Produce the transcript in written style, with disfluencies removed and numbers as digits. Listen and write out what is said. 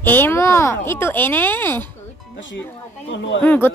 Ev muaj ib tug ev ne. Kuv.